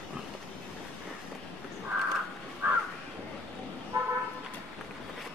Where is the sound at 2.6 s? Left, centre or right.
Right.